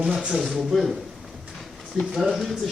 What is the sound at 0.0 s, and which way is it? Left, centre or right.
Speech, centre.